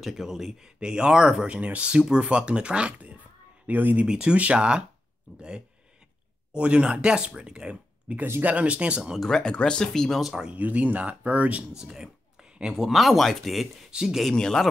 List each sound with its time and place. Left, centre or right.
0.0 s speech: centre
0.7 s speech: centre
1.6 s speech: right
3.6 s speech: right
4.0 s speech: centre
6.5 s speech: right
8.4 s speech: right
9.2 s speech: centre
10.2 s speech: centre
10.5 s speech: right
11.8 s speech: centre
12.8 s speech: centre
13.8 s speech: centre
14.3 s speech: centre